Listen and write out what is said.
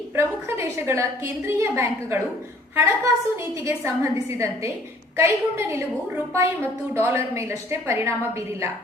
ಪ್ರಮುಖ ದೇಶಗಳ ಕೇಂದ್ರೀಯ ಬ್ಯಾಂಕ್ಗಳು ಹಣಕಾಸು ನೀತಿಗೆ ಸಂಬಂಧಿಸಿದಂತೆ ಕೈಗೊಂಡ ನಿಲುವು ರೂಪಾಯಿ ಮತ್ತು ಡಾಲರ್ ಮೇಲಷ್ಟೇ ಪರಿಣಾಮ ಬೀರಿಲ್ಲ.